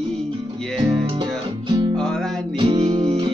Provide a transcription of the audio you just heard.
Yeah, you're all I need.